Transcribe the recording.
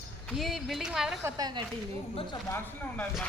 ఈ బిల్డింగ్ మాత్రం కొత్తగా కట్టింది. ఉండొచ్చు, బాక్స్లో ఉండాలి.